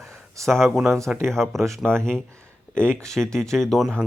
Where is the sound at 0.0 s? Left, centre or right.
Right.